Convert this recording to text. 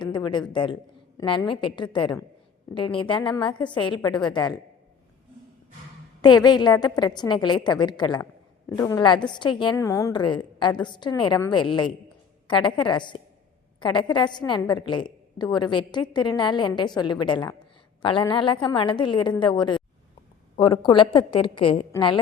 இருந்து விடுதல் நன்மை பெற்றுத்தரும். இன்று நிதானமாக செயல்படுவதால் தேவையில்லாத பிரச்சனைகளை தவிர்க்கலாம். இன்று உங்கள் அதிர்ஷ்ட எண் 3, அதிர்ஷ்ட நிறம் வெள்ளை. கடகராசி. கடகராசி நண்பர்களே, இது ஒரு வெற்றி திருநாள் என்றே சொல்லிவிடலாம். பல நாளாக மனதில் இருந்த ஒரு குழப்பத்திற்கு நல்ல